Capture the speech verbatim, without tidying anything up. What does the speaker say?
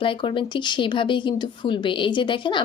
করবেন ঠিক সেইভাবেই কিন্তু ফুলবে। এই যে দেখেন।